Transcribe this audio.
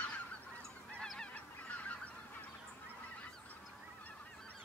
(no speech)